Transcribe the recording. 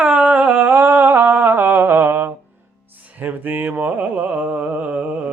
Sevdiğim ağlar.